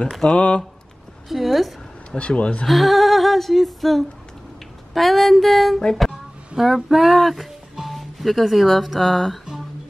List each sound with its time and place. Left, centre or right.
0.2 s speech: left
1.3 s a sound: centre
2.0 s speech: left
2.6 s a sound: centre
7.9 s speech: centre
9.0 s music: centre